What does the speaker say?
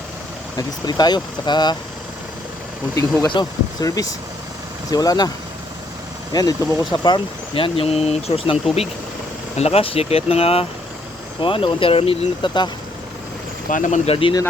Nag-spray tayo, saka kunting hugas, no, service. Kasi wala na. Yan, dito po ko sa farm. Yan, yung source ng tubig. Ang lakas, ya kahit na nga, kung ano, unti arami din tata. Paano man garden na.